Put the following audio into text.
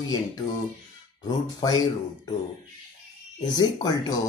Into root 5 root 2 is equal to.